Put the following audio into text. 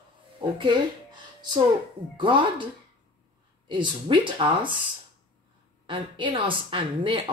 Okay? So God is with us and in us and near.